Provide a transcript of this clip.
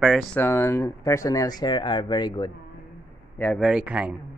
Personnel here are very good. They are very kind.